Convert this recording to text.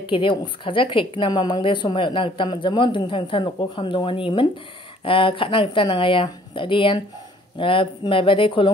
Kede ong·skaja krekna mamangde somai on·na gita man·jamo, dingtang dingtang noko kam dongani gimin ka·na gita nangaia. Da·ode ian maibade kolong.